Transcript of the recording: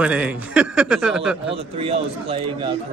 Winning. This is all the 3-0s playing.